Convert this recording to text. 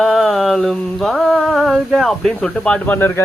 வாழ்க அப்படின்னு சொல்லிட்டு பாட்டு பாடினாரு.